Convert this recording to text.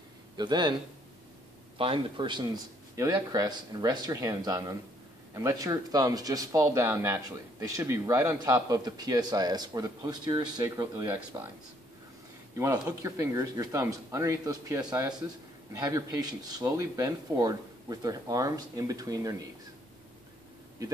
You'll then find the person's iliac crest and rest your hands on them and let your thumbs just fall down naturally. They should be right on top of the PSIS, or the posterior sacral iliac spines. You want to hook your fingers, your thumbs underneath those PSISs and have your patient slowly bend forward with their arms in between their knees. You